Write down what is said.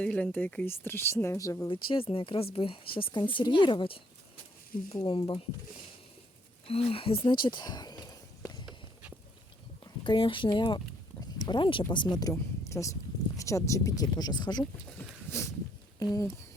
Гляньте, який страшне вже величезний. Якраз би зараз консервувати. Бомба. Значит, конечно, я раньше посмотрю. Сейчас в чат GPT тоже схожу.